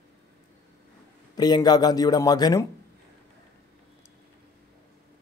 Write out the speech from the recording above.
പ്രിയങ്ക ഗാന്ധിയുടെ മകനും.